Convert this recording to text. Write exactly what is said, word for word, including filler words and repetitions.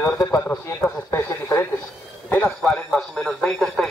De cuatrocientas especies diferentes, de las cuales más o menos veinte especies.